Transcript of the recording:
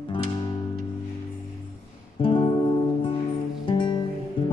(no speech)